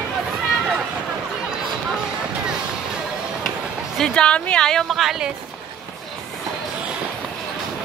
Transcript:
Si Jamie ayaw makaalis.